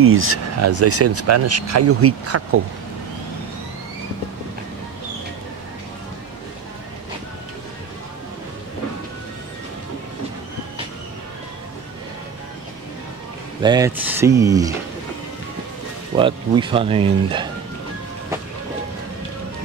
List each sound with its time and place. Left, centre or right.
0.0 s speech: right
13.6 s speech: centre
16.2 s speech: centre